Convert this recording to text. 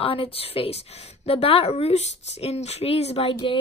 On its face. The bat roosts in trees by day.